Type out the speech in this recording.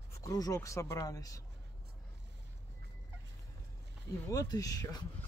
В кружок собрались. И вот еще.